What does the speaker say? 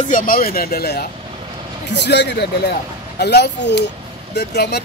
Ya mawe inaendelea. Kisiagi inaendelea. Alafu the dramatic.